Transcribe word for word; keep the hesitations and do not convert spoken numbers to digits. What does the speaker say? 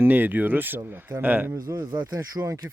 Ediyoruz. İnşallah. Temennimiz o. Zaten şu anki